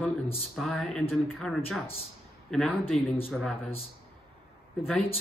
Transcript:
Inspire and encourage us in our dealings with others, that they